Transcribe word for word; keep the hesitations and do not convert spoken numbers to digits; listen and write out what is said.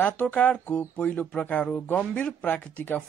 रातो कार्डको पहिलो प्रकार हो गम्भीर प्रकृतिका।